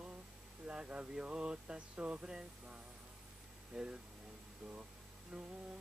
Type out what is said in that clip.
La gaviota sobre el mar, el mundo.